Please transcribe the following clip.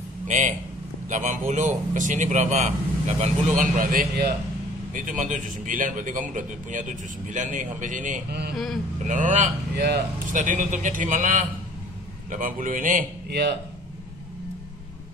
Nih, 80 ke sini berapa? 80 kan berarti? Iya. Ini cuma 79, berarti kamu udah punya 79 nih sampai sini. Bener ora? Iya. Terus tadi nutupnya di mana? 80 ini? Iya.